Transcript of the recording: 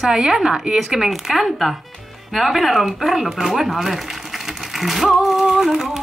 Saiana. Y es que me encanta. Me da pena romperlo, pero bueno, a ver.